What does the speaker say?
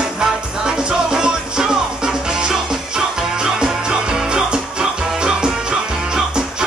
Jump, jump, jump, jump, jump, jump, jump, jump, jump, jump.